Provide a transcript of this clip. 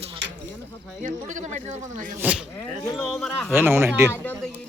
ಏನು ಅವನ ಅಡ್ಡಿ.